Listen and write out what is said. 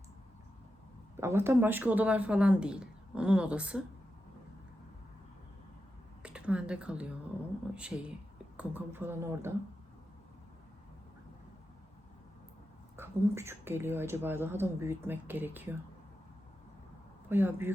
Allah'tan başka odalar falan değil. Onun odası. Kütüphanede kalıyor o şeyi. Kum falan orada. Kabı mı küçük geliyor acaba? Daha da mı büyütmek gerekiyor? Bayağı büyük.